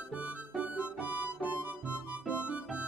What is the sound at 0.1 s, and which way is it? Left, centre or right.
Music, right.